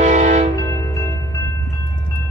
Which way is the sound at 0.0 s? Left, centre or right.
Right.